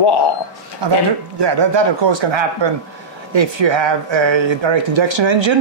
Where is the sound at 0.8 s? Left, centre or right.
Right.